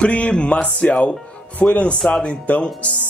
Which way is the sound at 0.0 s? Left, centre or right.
Left.